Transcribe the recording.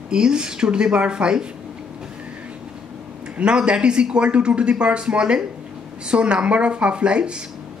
is 2 to the power 5. Now that is equal to 2 to the power small n. So number of half-lives.